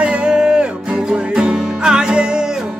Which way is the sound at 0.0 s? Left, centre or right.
Right.